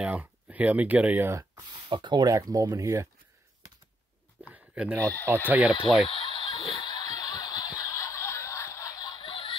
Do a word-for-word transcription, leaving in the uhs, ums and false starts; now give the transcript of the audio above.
Now, here, let me get a, uh, a Kodak moment here, and then I'll, I'll tell you how to play.